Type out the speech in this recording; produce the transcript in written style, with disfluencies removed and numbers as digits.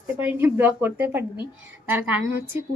পারিনি, ব্লগ করতে পারিনি। তার কারণ হচ্ছে।